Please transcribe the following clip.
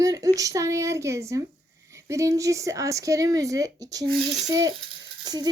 Bugün 3 tane yer gezdim. Birincisi askeri müze, ikincisi